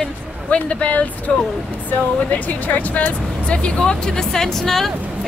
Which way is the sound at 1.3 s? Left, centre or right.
Centre.